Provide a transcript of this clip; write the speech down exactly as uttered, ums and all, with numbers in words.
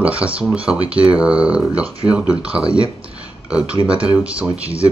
La façon de fabriquer euh, leur cuir, de le travailler, euh, tous les matériaux qui sont utilisés.